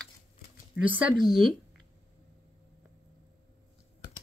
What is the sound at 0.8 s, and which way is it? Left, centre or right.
Speech, centre.